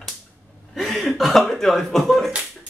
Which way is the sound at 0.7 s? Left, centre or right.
Centre.